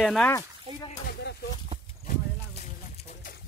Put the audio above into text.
ନା।